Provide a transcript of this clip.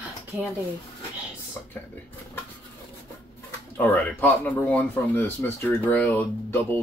Candy. Yes. Like candy. Alrighty, pop number one from this Mystery Grail Double